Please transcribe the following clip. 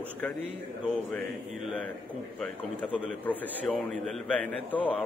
Foscari, dove il CUP, il Comitato delle Professioni del Veneto, ha